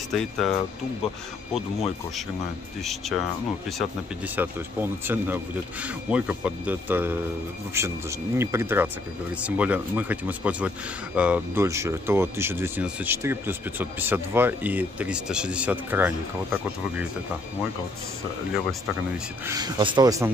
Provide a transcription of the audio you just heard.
Стоит тумба под мойку шириной 1000, ну, 50 на 50, то есть полноценная будет мойка под это, вообще даже не придраться, как говорится. Тем более мы хотим использовать дольше, то 1294 плюс 552 и 360 краника. Вот так вот выглядит эта мойка, вот с левой стороны висит. Осталось нам